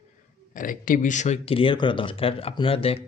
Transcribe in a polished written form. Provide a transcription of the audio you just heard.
আর একটি বিষয় ক্লিয়ার করা দরকার, আপনারা।